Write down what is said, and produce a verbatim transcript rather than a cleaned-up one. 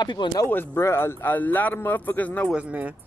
People know us, bro. A, a lot of motherfuckers know us, man.